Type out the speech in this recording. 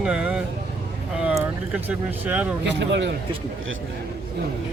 Agriculture minister ಯಾರು ನಮ್ಮ?